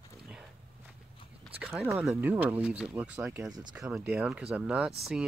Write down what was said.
It's kind of on the newer leaves, it looks like, as it's coming down, because I'm not seeing